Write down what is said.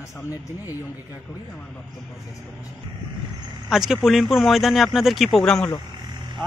সামনের দিনে এই অঙ্গীকার করেই আমার বক্তব্য শেষ করছি। আজকে পুলিনপুর ময়দানে আপনাদের কি প্রোগ্রাম হলো?